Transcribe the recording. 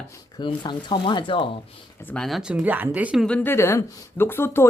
금상첨화하죠. 그래서 만약 준비 안 되신 분들은 녹소토.